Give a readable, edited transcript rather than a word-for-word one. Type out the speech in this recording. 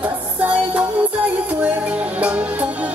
目屎讲再会，望风。